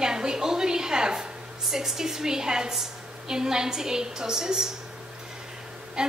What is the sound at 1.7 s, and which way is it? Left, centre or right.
A woman's voice, centre.